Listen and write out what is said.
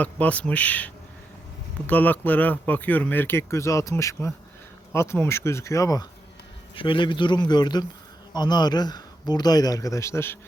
Basmış. Bu dalaklara bakıyorum, erkek gözü atmış mı? Atmamış gözüküyor ama şöyle bir durum gördüm. Ana arı buradaydı arkadaşlar.